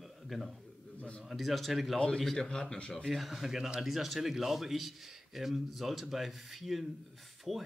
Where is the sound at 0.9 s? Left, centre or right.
Left.